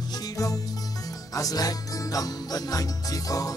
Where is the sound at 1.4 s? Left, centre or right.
Left.